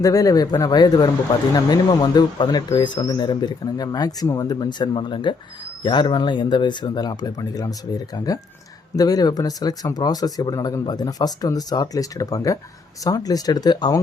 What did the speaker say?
இந்த வேலை வாய்ப்பான வயது வரம்பு பார்த்தீங்கன்னா மினிமம் வந்து 18 வயசு வந்து நிரம்பி இருக்கணுங்க. மேக்ஸிமம் வந்து மென்ஷன் பண்ணலைங்க. யார் வேணாலும் எந்த வயசு இருந்தாலும் அப்ளை பண்ணிக்கலாம்னு சொல்லியிருக்காங்க. இந்த வேலை வாய்ப்பான செலெக்ஷன் ப்ராசஸ் எப்படி நடக்குன்னு பார்த்தீங்கன்னா, ஃபஸ்ட்டு வந்து ஷார்ட் லிஸ்ட் எடுப்பாங்க. ஷார்ட் லிஸ்ட் எடுத்து அவங்க